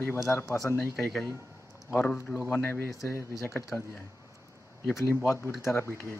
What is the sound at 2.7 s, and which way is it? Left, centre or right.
Speech, left.